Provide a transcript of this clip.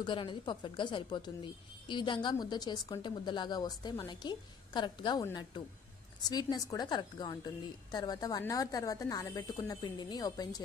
Sugar అనేది పర్ఫెక్ట్గా సరిపోతుంది. ఈ విధంగా ముద్ద చేసుకుంటే ముద్దలాగా వస్తే మనకి కరెక్ట్గా ఉన్నట్టు, స్వీట్నెస్ కూడా కరెక్ట్గా ఉంటుంది. తర్వాత 1 అవర్ తర్వాత నానబెట్టుకున్న పిండిని ఓపెన్.